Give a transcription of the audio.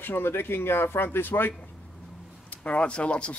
On the decking front this week. All right, so lots of